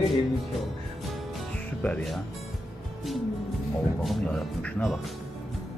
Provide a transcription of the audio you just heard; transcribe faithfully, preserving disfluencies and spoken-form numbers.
elli iki olmuş. Süper ya. Allah'ım yarabbim, şuna bak.